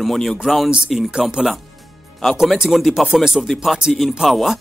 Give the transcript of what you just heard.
Ceremonial grounds in Kampala. Commenting on the performance of the party in power,